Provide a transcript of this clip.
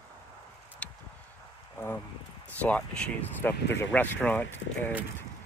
Slot machines and stuff. But there's a restaurant and